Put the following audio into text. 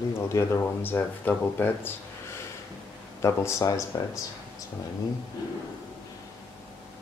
All the other ones have double beds, double size beds, that's what I mean.